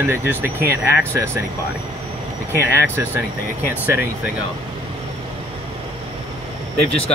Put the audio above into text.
They can't access anybody. They can't access anything. They can't set anything up. They've just got